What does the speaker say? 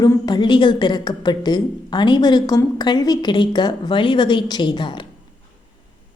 பள்ளிகள் திறக்கப்பட்டு அனைவருக்கும் கல்வி கிடைக்க வழிவகை செய்தார்.